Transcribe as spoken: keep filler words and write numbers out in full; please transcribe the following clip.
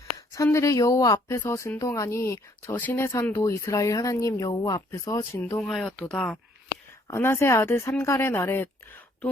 산들이 여호와 앞에서 진동하니 저 시내산도 이스라엘 하나님 여호와 앞에서 진동하였도다. 아낫의 아들 삼갈의 날에.